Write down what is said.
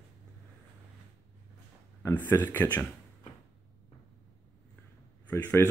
And fitted kitchen. Fridge freezer.